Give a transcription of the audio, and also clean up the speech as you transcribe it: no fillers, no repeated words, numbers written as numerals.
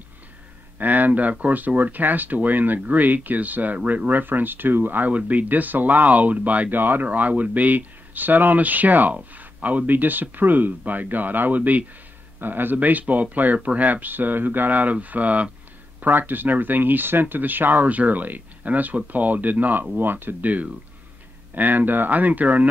And, of course, the word castaway in the Greek is reference to I would be disallowed by God, or I would be set on a shelf. I would be disapproved by God. I would be, as a baseball player perhaps, who got out of practice and everything, he's sent to the showers early. And that's what Paul did not want to do. And I think there are a